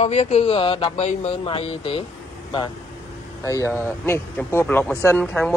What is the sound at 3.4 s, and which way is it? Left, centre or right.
Speech, centre.